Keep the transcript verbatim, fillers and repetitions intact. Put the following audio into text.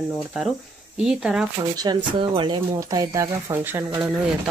ನೋಡ್ತಾರೋ. ಈ ಥರ ಫಂಕ್ಷನ್ಸ್ ಒಳ್ಳೆ ಮುಹೂರ್ತ ಇದ್ದಾಗ ಫಂಕ್ಷನ್ಗಳನ್ನು ಇರ್ತಾವೆ.